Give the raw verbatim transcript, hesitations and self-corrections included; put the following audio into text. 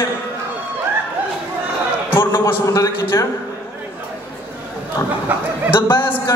Purna Basumatary Kitir. The best.